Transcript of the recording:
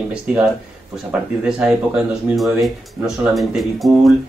Investigar, pues a partir de esa época, en 2009, no solamente Bkool,